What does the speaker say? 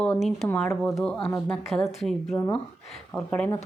ನಿಂತು ಮಾಡ್ಬೋದು ಅನ್ನೋದನ್ನ ಕಲಿತ್ವಿ ಇಬ್ಬರೂ. ಅವ್ರ ಕಡೆಯೂ.